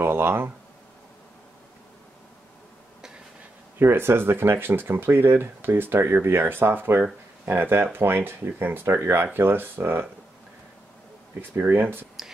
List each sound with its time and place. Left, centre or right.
0.0 s speech: right
3.8 s speech: right
11.5 s speech: right